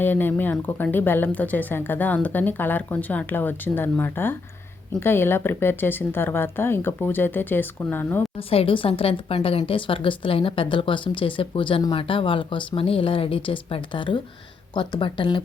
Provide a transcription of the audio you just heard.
ఏమీ అనుకోకండి, బెల్లంతో చేశాం కదా, అందుకని కలర్ కొంచెం అట్లా వచ్చిందనమాట. ఇంకా ఇలా ప్రిపేర్ చేసిన తర్వాత ఇంకా పూజ అయితే చేసుకున్నాను. మా సైడు సంక్రాంతి పండుగ అంటే స్వర్గస్థులైన పెద్దల కోసం చేసే పూజ అనమాట. వాళ్ళ కోసమని ఇలా రెడీ చేసి పెడతారు. కొత్త బట్టల్ని.